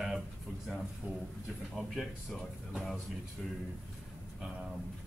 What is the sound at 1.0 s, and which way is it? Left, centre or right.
Speech, centre.